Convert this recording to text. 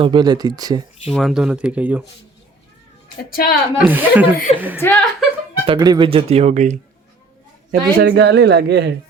તો પહેલેથી જ છે, વાંધો નથી કઈ જો. અચ્છા. તગડી બેજતી હો ગઈ. એ તો સારી ગાલી લાગે હે.